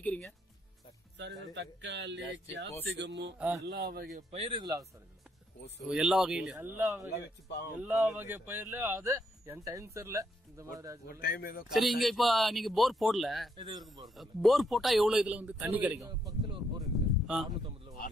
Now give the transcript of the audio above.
விக்கிறீங்க? Sir, இது தக்காளி, capsicum, எல்லா வகை பயிர் இதுல ஆகும் சார். இதுல. எல்லா வகையிலும். எல்லா வகை பயிர்லயும். அது என் டைம் தெரியல இந்த மாதிரி. ஒரு டைம் ஏதோ. சரி, இங்க இப்ப நீங்க போர் போடல. இது இருக்கு போர். போர் போட்டா எவ்வளவு இதுல வந்து தண்ணி கிடைக்கும்? பக்கத்துல ஒரு போர் இருக்கு. 650ல.